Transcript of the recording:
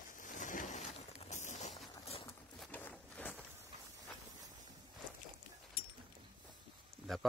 แล้วก็